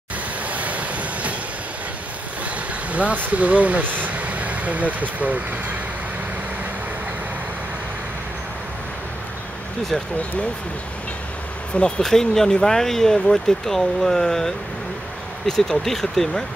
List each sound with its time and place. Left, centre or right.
0.5 s vehicle: right
2.9 s vehicle: right
3.2 s speech: right
12.0 s speech: centre